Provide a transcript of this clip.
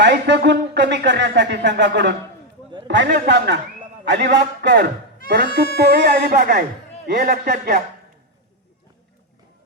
काहीसे गुण कमी करण्यासाठी संघाकडून फायनल सामना अलिबाग कर, परंतु तोही अलिबाग आहे हे लक्षात घ्या.